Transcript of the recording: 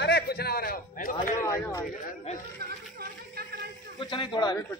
अरे कुछ ना हो रहा है, कुछ नहीं थोड़ा।